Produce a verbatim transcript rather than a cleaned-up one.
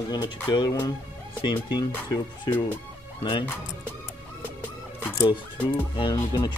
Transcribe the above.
I'm gonna check the other one. Same thing, zero zero nine. It goes through, and I'm gonna check.